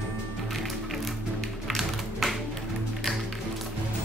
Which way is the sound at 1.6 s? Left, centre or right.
Centre.